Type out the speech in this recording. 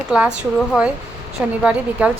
Class শুরু হয় শনিবারই বিকাল।